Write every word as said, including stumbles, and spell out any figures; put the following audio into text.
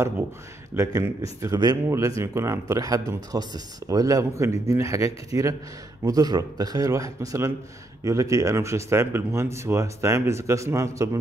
احاربه، لكن استخدامه لازم يكون عن طريق حد متخصص، والا ممكن يديني حاجات كتيرة مضرة. تخيل واحد مثلا يقول لك إيه، أنا مش هستعين بالمهندس وهستعين بالذكاء الصناعي.